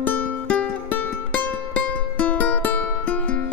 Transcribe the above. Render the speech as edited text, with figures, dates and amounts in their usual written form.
(no speech)